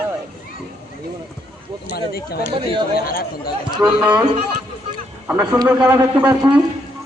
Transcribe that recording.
সুন্দর, আমরা সুন্দর খেলা দেখতে পাচ্ছি।